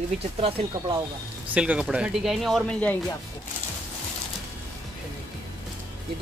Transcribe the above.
ये विचित्रा सिल्क कपड़ा होगा, सिल्क का कपड़ा है। डिजाइनें और मिल जाएंगी आपको। ये।